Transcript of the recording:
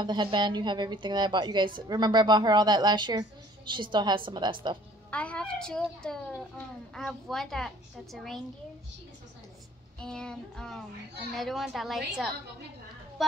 The headband, you have everything that I bought you guys. Remember I bought her all that last year? She still has some of that stuff. I have two of the, I have one that's a reindeer and another one that lights up.